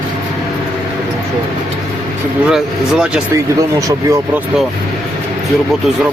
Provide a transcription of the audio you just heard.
Тому що тут вже задача стоїть у тому, щоб його просто цю роботу зробити.